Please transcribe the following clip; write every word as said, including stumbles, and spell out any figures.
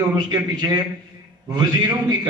और उसके पीछे वजीरों की।